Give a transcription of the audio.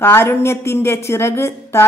കാരുണ്യത്തിന്റെ ചിറക്.